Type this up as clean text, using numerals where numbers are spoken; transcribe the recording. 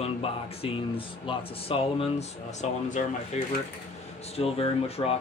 Unboxings, lots of Salomons. Salomons are my favorite. Still very much rocking.